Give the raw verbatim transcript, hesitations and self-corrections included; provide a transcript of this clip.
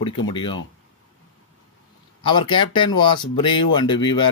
பிடிக்க முடியும். Our captain was brave and we were.